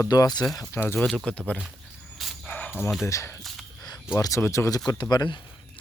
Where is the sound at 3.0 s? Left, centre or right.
Left.